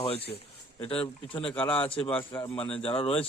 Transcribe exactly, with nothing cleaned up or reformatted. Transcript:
হয়েছে, এটার পিছনে কারা আছে বা কা- মানে যারা রয়েছে।